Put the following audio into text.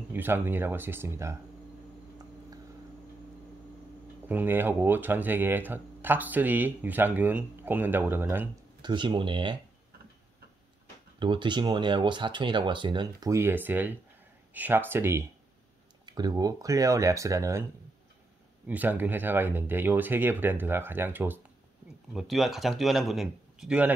유산균이라고 할 수 있습니다. 국내하고 전세계 top3 유산균 꼽는다고 그러면은 드시모네, 그리고 드시모네하고 사촌이라고 할 수 있는 VSL 샵3, 그리고 클레어 랩스라는 유산균 회사가 있는데 요 세 개 브랜드가 가장 뛰어난.